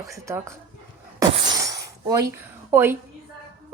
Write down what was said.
Як це так? Ой, ой.